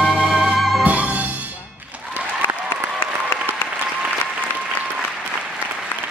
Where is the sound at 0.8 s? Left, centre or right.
Right.